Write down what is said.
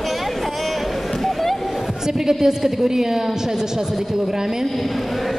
Se pregătesc categoria 66 de kilograme.